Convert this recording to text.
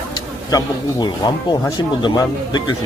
짬뽕 국물 완뽕 하신 분들만 느낄 수.